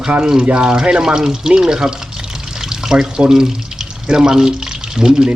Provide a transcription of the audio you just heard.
คัญอย่าให้น้ำมันนิ่งนะครับ คอยคนให้น้ำมันหมุนอยู่ใน